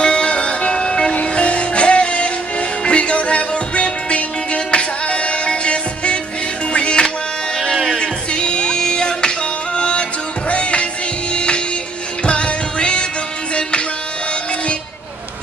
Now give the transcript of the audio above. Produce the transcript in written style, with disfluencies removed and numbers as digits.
Hey, we gon' have a ripping good time. Just hit rewind. You can see I'm far too crazy. My rhythms and rhymes keep.